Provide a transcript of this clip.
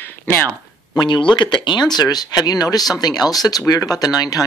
Now, when you look at the answers, have you noticed something else that's weird about the 9 times?